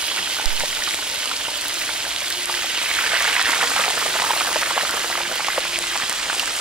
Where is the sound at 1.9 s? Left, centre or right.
Right.